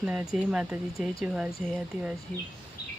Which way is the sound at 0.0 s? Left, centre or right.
Centre.